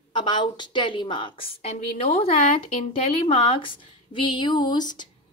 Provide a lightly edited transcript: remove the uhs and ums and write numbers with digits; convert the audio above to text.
about tally marks, and we know that in tally marks we used